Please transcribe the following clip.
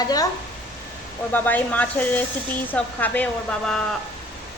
ওর বাবা এই মাছের রেসিপি সব খাবে, ওর বাবা।